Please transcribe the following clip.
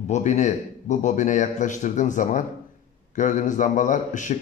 Bobini bu bobine yaklaştırdığım zaman gördüğünüz lambalar ışık.